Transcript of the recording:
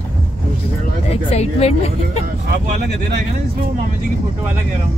Excitement में। आप वाला गधेरा आएगा ना जिसमें वो मामा जी की फोटो वाला कह रहा हूँ।